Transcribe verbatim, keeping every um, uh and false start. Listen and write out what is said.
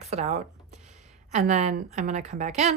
It out. And then I'm gonna come back in.